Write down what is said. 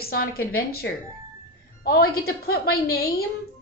Sonic Adventure. Oh, I get to put my name?